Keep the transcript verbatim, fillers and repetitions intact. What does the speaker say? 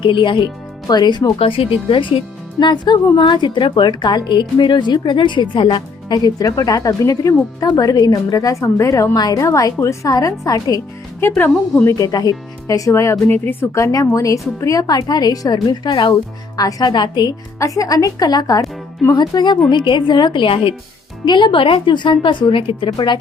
केली आहे. परेश मोकाशी दिग्दर्शित नाच गं घुमा हा चित्रपट काल एक मे रोजी प्रदर्शित झाला. या चित्रपटात अभिनेत्री मुक्ता बर्वे, नम्रता संभेराव, मायरा वायकुळ, सारंग साठे हे प्रमुख भूमिकेत आहेत. याशिवाय अभिनेत्री सुकन्या मोने, सुप्रिया पाठारे, शर्मिष्ठा राऊत, आशा दाते असे अनेक कलाकार महत्वाच्या भूमिकेत झळकले आहेत. गेल्या बऱ्याच दिवसांपासून या चित्रपटाची.